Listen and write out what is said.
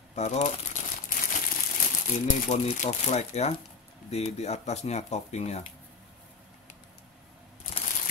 Taruh ini bonito flake ya di atasnya toppingnya.